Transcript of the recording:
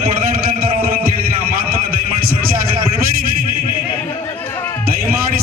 ಹೊಡೆದಾಡ್ಕಂತಾರ ಅವರು ಅಂತ ಹೇಳಿದ್ರೆ ಆ ಮಾತನ್ನ ದಯಮಾಡಿ ಸತ್ಯ ಆಗಕ್ ಬಿಡಬೇಡಿ. ದಯಮಾಡಿ.